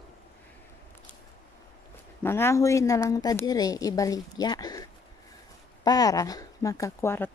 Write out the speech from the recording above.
Mangahoy na lang ta dire ibaligya para makakwarta.